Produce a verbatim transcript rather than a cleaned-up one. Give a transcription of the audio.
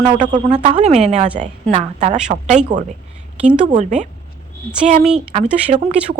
না, ওটা করবো না, তাহলে মেনে নেওয়া যায়। না, তারা সবটাই করবে, কিন্তু বলবে যে আমি আমি তো সেরকম কিছু।